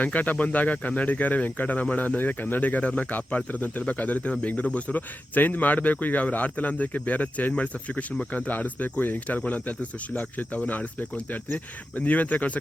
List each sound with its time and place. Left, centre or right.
0.0 s speech: left